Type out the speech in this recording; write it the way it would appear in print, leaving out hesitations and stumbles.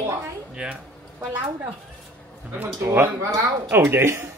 Dạ. Qua lâu đâu. Ủa? Ồ vậy.